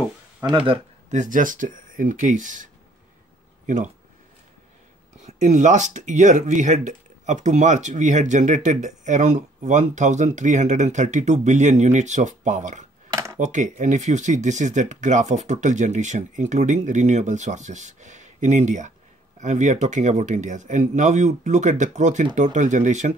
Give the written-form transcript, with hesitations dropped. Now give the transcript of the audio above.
Another, this just in case, you know, in last year we had, up to March, we had generated around 1,332 billion units of power. Okay, and if you see, this is that graph of total generation, including renewable sources in India. And we are talking about India. And now you look at the growth in total generation.